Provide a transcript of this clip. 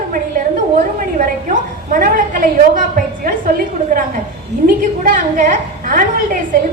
மணில இருந்து 1 மணி வரைக்கும் மனவளக்கலை யோகா பயிற்சிகள் சொல்லி கொடுக்குறாங்க. இன்னைக்கு கூட அங்க ஆனுவல் டே.